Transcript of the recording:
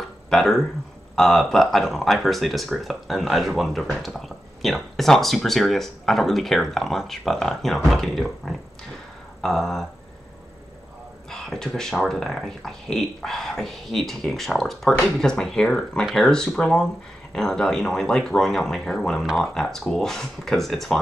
Better, but I don't know. I personally disagree with it, and I just wanted to rant about it. You know, it's not super serious. I don't really care that much, but you know, what can you do, right? I took a shower today. I hate taking showers, partly because my hair is super long, and you know, I like growing out my hair when I'm not at school because it's fun.